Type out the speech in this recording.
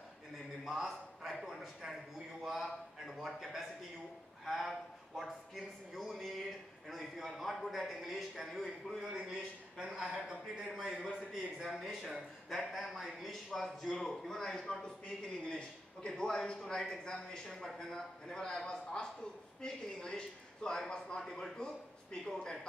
In the mass, try to understand who you are and what capacity you have, what skills you need. If you are not good at English, can you improve your English? When I had completed my university examination, that time my English was zero. Even I used not to speak in English. Okay, though I used to write examination, but whenever I was asked to speak in English, so I was not able to speak out at